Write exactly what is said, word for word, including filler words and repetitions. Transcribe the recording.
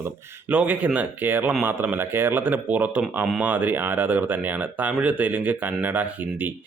ലോകയ്ക്കിന്ന് കേരളം മാത്രമല്ല, കേരളത്തിന് പുറത്തും അമ്മാതിരി ആരാധകർ തന്നെയാണ്. തമിഴ്, തെലുങ്ക്, കന്നഡ, ഹിന്ദി.